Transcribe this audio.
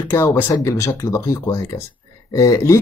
وبسجل بشكل دقيق وهكذا. ليه؟